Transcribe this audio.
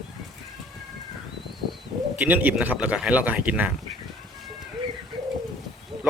กินจนอิ่มนะครับ แล้วก็ให้เราก็ให้กินน้ำ